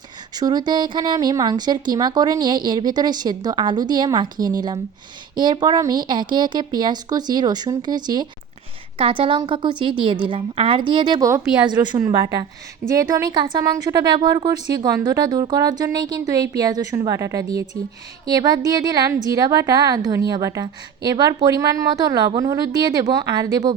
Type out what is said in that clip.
শুরুতে এখানে আমি মাংসের কিমা করে নিয়ে এর ভেতরে সেদ্ধ আলু দিয়ে মাখিয়ে নিলাম। এরপর আমি একে একে পেঁয়াজ কুচি, রসুন কুচি, কাঁচা লঙ্কা কুচি দিয়ে দিলাম। আর দিয়ে দেব পেঁয়াজ রসুন বাটা। যেহেতু আমি কাঁচা মাংসটা ব্যবহার করছি, গন্ধটা দূর করার জন্যেই কিন্তু এই পেঁয়াজ রসুন বাটাটা দিয়েছি। এবার দিয়ে দিলাম জিরা বাটা আর ধনিয়া বাটা। এবার পরিমাণ মতো লবণ হলুদ দিয়ে দেব আর দেব।